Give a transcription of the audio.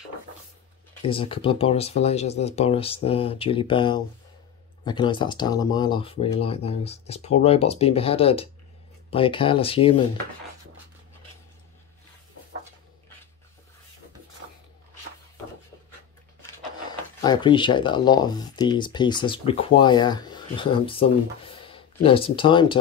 There's a couple of Boris Vallejo. There's Boris there, Julie Bell. Recognise that style a mile off. Really like those. This poor robot's been beheaded by a careless human. I appreciate that a lot of these pieces require some time to